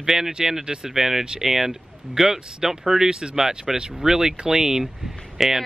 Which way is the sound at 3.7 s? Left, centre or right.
Centre.